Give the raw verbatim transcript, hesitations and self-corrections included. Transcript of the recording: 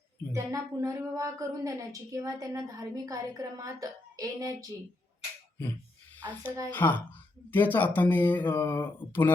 त्यांना पुनर्विवाह करून देण्याची किंवा त्यांना धार्मिक कार्यक्रमात येण्याची हं. असं काय? हां, तेच आता मी पुनर्.